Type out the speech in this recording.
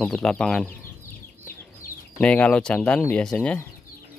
Rumput lapangan. Nih kalau jantan biasanya.